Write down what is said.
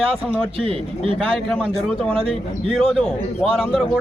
ప్రయాసం నోర్చి ఈ కార్యక్రమం జరుగుతూ ఉన్నది. ఈరోజు వారందరూ కూడా.